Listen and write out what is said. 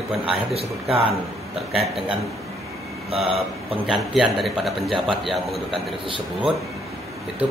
Poin akhir disebutkan terkait dengan penggantian daripada penjabat yang mengundurkan diri tersebut, itu.